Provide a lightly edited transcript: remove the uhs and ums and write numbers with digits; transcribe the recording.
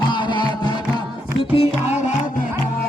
ఆరాధన, స్తుతి ఆరాధన.